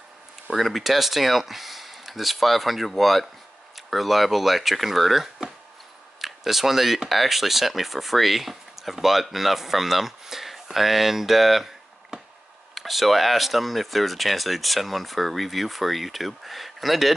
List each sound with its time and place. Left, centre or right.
0.5 s speech: centre